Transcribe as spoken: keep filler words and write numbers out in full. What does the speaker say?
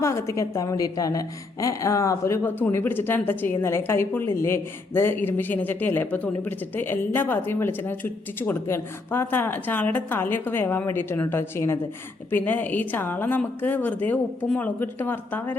ഭാഗത്തേക്ക് എത്താൻ വേണ്ടിയിട്ടാണ്. അപ്പോൾ ഒരു തുണി പിടിച്ചിട്ടാണ് കേട്ടോ ചെയ്യുന്നത്, കൈ പൊള്ളില്ലേ, ഇത് ഇരുമ്പ് ചീനച്ചട്ടിയല്ലേ. അപ്പോൾ തുണി പിടിച്ചിട്ട് എല്ലാ ഭാഗത്തേക്കും വെളിച്ചെണ്ണ ചുറ്റിച്ച് കൊടുക്കുകയാണ്. അപ്പോൾ ആ ചാളയുടെ തലയൊക്കെ വേവാൻ വേണ്ടിയിട്ടാണ് കേട്ടോ ചെയ്യണത്. പിന്നെ ഈ ചാള നമുക്ക് വെറുതെ ഉപ്പും മുളകും ഇട്ടിട്ട് വറുത്താൽ വരെ.